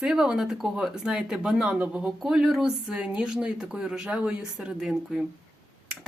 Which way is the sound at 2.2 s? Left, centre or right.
Centre.